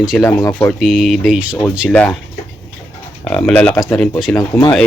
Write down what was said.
Sila, mga 40 days old sila. Malalakas na rin po silang kumain.